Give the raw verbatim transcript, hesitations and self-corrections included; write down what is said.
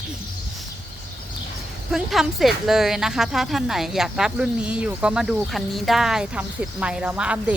เพิ่งทำเสร็จเลยนะคะ ถ้าท่านไหนอยากรับรุ่นนี้อยู่ก็มาดูคันนี้ได้ทำเสร็จใหม่เรามาอัปเดต